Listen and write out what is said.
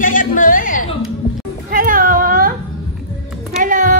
Hello. Hello.